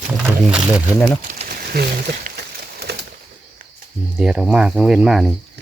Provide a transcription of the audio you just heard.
ตัวนี้ก็เริ่มเห็นแล้วเนาะ แม่นจ้ะ แดดออกมากลางเว้นมานี่